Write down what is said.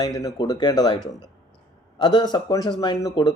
മൈൻഡിന് കൊടുക്കേണ്ടതായിട്ടുണ്ട്. അത് sub conscious മൈൻഡിന്.